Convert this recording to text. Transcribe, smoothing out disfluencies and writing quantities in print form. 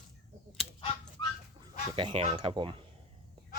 นี่ก็แห้งครับผม